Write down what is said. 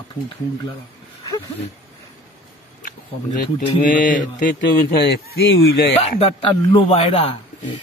ဖူဖူကျါလီၤ. သုတမ့ၢ်ထီၣ်သံဝံၤလၢယၤ ဒီးတၢ်လိၣ်ဘၣ်ဝဲဒၣ်.